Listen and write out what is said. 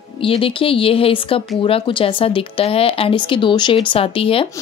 ये देखिए, ये है इसका पूरा कुछ ऐसा दिखता है एंड इसकी दो शेड्स आती है।